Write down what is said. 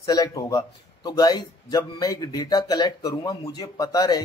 Select होगा। तो guys जब मैं एक डेटा कलेक्ट करूंगा मुझे पता रहेगा।